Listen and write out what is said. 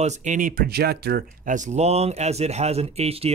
As any projector, as long as it has an HDMI.